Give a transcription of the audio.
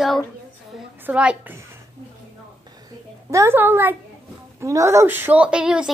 So like, those are like, you know those short videos.